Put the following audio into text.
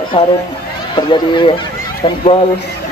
Sarung terjadi handsball.